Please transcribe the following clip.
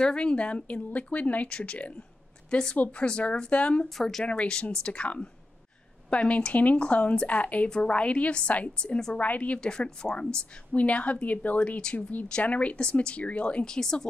Preserving them in liquid nitrogen. This will preserve them for generations to come. By maintaining clones at a variety of sites in a variety of different forms, we now have the ability to regenerate this material in case of